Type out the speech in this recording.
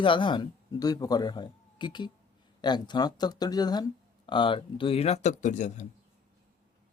আধান দুই প্রকারের হয়, কি কি? এক ধনাত্মক তড়িৎ আধান আর দুই ঋণাত্মক তড়িৎ আধান।